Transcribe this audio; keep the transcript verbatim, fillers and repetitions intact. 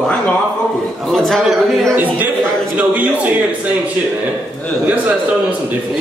I ain't gonna fuck with it. It's different. You know, we used to hear the same shit, man. Yeah. We gotta start starting on some different.